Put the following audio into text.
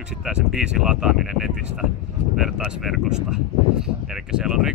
Yksittäisen biisin lataaminen netistä vertaisverkosta. Eli siellä on.